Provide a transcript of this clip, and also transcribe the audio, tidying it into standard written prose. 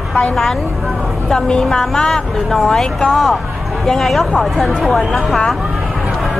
ไปนั้น จะมีมามากหรือน้อยก็ยังไงก็ขอเชิญชวนนะคะ